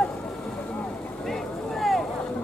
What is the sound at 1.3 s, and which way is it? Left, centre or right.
Vehicle, centre.